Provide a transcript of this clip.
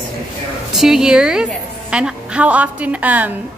2 years? Yes. And how often